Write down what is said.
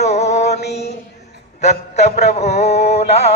Datta प्रभूला.